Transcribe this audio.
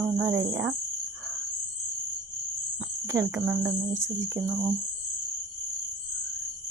ഒന്നറിയില്ല, കേൾക്കുന്നുണ്ടെന്ന് വിശ്വസിക്കുന്നു.